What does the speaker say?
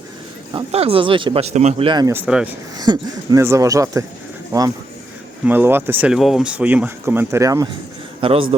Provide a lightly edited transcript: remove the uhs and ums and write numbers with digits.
А так зазвичай, бачите, ми гуляємо, я стараюсь не заважати вам милуватися Львовом своїми коментарями.